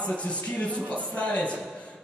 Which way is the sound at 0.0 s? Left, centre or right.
Left.